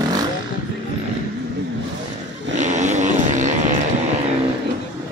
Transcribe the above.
(no speech)